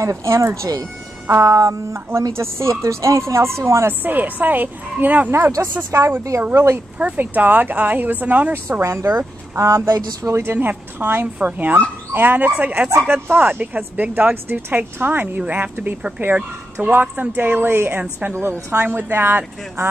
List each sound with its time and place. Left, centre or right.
0.0 s music: right
0.6 s speech: right
1.3 s music: right
2.3 s a woman's voice: right
4.0 s speech: right
5.6 s a woman's voice: right
6.5 s a woman's voice: right
7.2 s speech: right
8.8 s a woman's voice: right
14.3 s a woman's voice: right